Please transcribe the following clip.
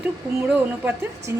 কুমড়ো অনুপাতে চিনি।